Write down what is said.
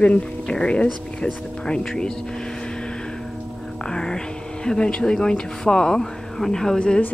Areas because the pine trees are eventually going to fall on houses.